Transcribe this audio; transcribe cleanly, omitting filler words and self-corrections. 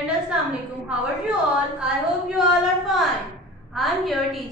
Assalamu alaikum. How are you all? I hope you all are fine. I'm your teacher.